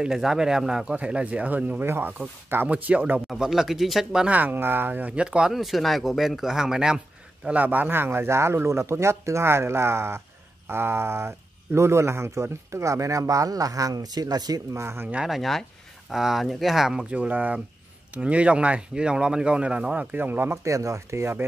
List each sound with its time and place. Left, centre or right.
0.0 s speech: centre
3.3 s speech: centre
4.3 s speech: right
7.4 s speech: right
14.7 s speech: right
15.2 s speech: centre; by 20.5 s right
20.6 s speech: right